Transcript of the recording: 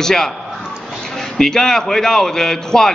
下，你刚才回答我的话。